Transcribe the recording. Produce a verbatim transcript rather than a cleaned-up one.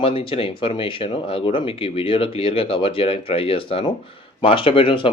సంబంధించిన ఇన్ఫర్మేషన్ అది కూడా మీకు ఈ వీడియోలో క్లియర్గా కవర్ చేయడానికి ట్రై చేస్తాను. Master bedroom.